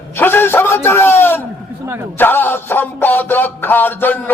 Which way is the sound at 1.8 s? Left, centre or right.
Right.